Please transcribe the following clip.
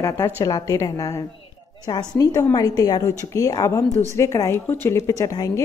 लगातार चलाते रहना है। चाशनी तो हमारी तैयार हो चुकी है। अब हम दूसरे कढ़ाई को चूल्हे पे चढ़ाएंगे।